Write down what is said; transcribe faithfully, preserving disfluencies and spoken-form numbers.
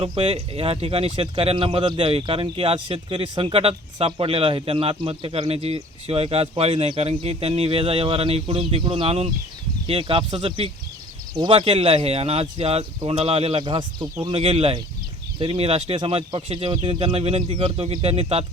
रुपये ह्या ठिकाणी शेतकऱ्यांना मदत द्यावी, कारण की आज शेतकरी संकटात सापडलेला आहे. त्यांना आत्महत्या करण्याची शिवाय का आज पाळी नाही, कारण की त्यांनी वेजा व्यवहाराने इकडून तिकडून आणून हे कापसाचं पीक उभा केलेलं आहे आणि आज या तोंडाला आलेला घास तो पूर्ण गेलेला आहे. तरी मी राष्ट्रीय समाज पक्षाच्या वतीने त्यांना विनंती करतो की त्यांनी तात्काळ.